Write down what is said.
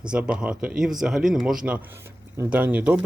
забагато. І взагалі не можна дані добрива.